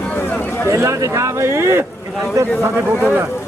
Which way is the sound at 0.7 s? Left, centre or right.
Right.